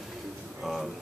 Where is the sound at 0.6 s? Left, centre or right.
Centre.